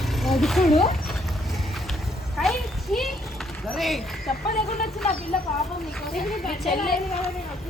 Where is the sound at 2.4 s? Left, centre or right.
Centre.